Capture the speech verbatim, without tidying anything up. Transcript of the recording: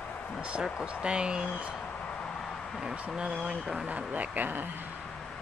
The circle stains. There's another one growing out of that guy.